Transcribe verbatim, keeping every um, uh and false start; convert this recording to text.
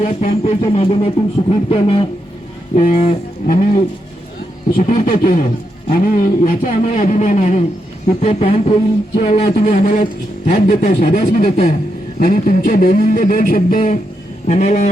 या पानपोईच्या माध्यमातून सुखरूप त्यांना अं, आम्ही सुपूर्त केलं आणि याचा आम्हाला अभिमान आहे की त्या पानपोईच्या तुम्ही आम्हाला थाप देता, शाबासकी देता आणि तुमच्या बहुमूल्य दोन शब्द आम्हाला.